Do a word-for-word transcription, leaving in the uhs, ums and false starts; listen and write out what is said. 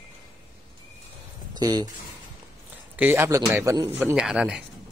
Thì cái áp lực này vẫn vẫn nhả ra này.